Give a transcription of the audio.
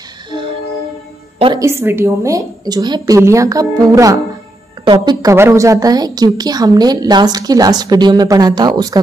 और इस वीडियो में जो है पेलिया का पूरा टॉपिक कवर हो जाता है, क्योंकि हमने लास्ट की लास्ट वीडियो में पढ़ा था उसका।